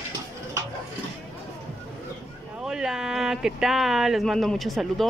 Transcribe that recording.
Hola, ¿qué tal? Les mando muchos saludos.